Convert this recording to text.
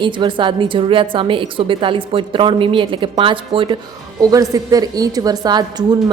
Inch વરસાદની જરૂરિયાત સામે 142.3 મીમી એટલે કે 5.69 ઇંચ વરસાદ જૂન.